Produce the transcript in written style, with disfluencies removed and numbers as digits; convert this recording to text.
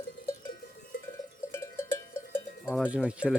Aracına kele.